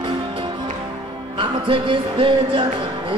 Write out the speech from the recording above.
Mama, take this page out.